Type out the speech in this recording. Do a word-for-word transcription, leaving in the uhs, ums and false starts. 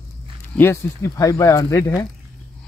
ये sixty five by hundred है।